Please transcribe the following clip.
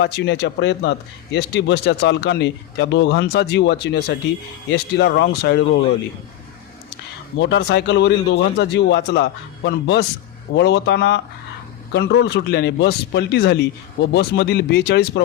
वाचविण्याच्या प्रयत्नात ST बसच्या चालकाने त्या दोघांचा जीव वाचविण्यासाठी STला रॉंग साईड वळवली. मोटारसायकलवरील दोघांचा जीव वाचला, पण बस वळवताना कंट्रोल सुटल्याने बस पलटी झाली व बसमधील 42.